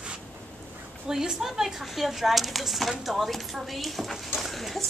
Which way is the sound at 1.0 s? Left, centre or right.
Centre.